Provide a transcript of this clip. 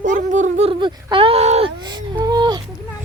ഉറുമ്പ് ഉറുമ്പ് ഉറുമ്പ്. ആ, ആ.